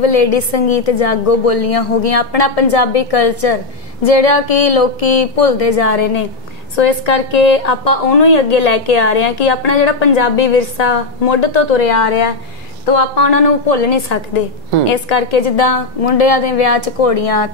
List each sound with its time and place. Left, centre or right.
0.0 s a woman's voice: left
13.1 s a woman's voice: left